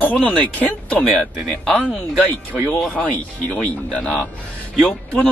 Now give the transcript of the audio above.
このね、ケントメアってね、案外許容範囲広いんだな。よっぽど。